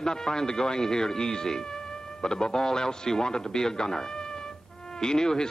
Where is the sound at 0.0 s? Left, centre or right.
Left.